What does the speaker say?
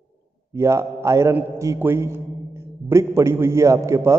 या आयरन की कोई ब्रिक पड़ी हुई है आपके पास।